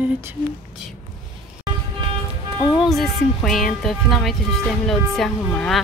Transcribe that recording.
11h50, finalmente a gente terminou de se arrumar.